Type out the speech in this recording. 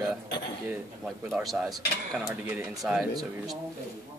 To get it, like with our size, kind of hard to get it inside. So you're just